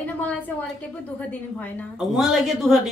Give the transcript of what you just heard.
मलाई चाहिँ उहाँले केही पनि दुःख दिनु भएन। उहाँलाई के दुःख?